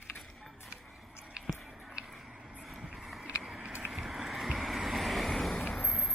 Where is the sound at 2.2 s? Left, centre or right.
Centre.